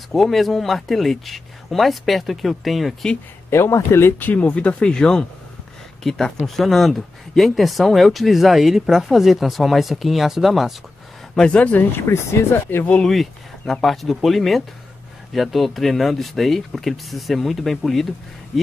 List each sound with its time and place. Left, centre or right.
0.1 s speech: centre
3.4 s speech: left
4.2 s speech: left
4.6 s speech: left; by 10.7 s centre
11.3 s speech: left
12.1 s speech: left
13.0 s speech: centre